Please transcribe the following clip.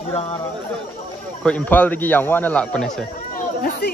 ꯑꯩꯈꯣꯏ ꯏꯝꯐꯥꯜꯗꯒꯤ ꯌꯥꯝ ꯋꯥꯅ ꯂꯥꯛꯄꯅꯦ ꯁꯦ꯫